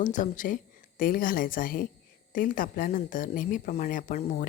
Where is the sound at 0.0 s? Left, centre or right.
Left.